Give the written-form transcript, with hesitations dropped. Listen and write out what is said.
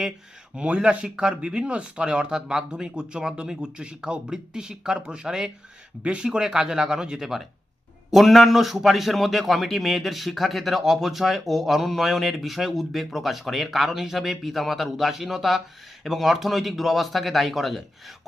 মহিলা শিক্ষার বিভিন্ন স্তরে অর্থাৎ মাধ্যমিক, উচ্চ মাধ্যমিক, উচ্চশিক্ষা ও বৃত্তি শিক্ষার প্রসারে বেশি করে কাজে লাগানো যেতে পারে। অন্যান্য সুপারিশের মধ্যে কমিটি মেয়েদের শিক্ষাক্ষেত্রে অপচয় ও অনুন্নয়নের বিষয়ে উদ্বেগ প্রকাশ করে। এর কারণ হিসাবে পিতামাতার উদাসীনতা এবং অর্থনৈতিক দুরবস্থাকে দায়ী করা যায়।